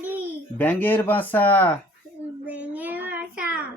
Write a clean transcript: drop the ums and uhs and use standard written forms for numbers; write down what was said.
ব্যাঙের বাসা। ব্যাঙের বাসা।